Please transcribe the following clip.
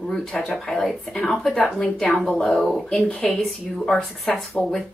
Root Touchup Highlights, and I'll put that link down below in case you are successful with